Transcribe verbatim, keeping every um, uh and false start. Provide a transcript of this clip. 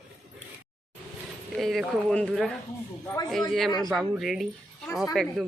এই দেখো বন্ধুরা, এই যে আমার বাবু রেডি সব একদম।